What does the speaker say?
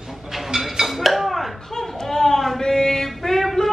Come on, come on, babe. Babe, look.